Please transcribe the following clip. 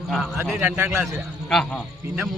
അത് രണ്ടാം ക്ലാസ്സിലാണ്. പിന്നെ.